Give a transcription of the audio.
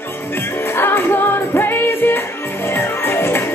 I'm gonna praise you.